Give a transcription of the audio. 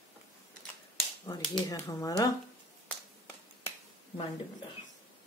और ये है हमारा मैंडिबुलर।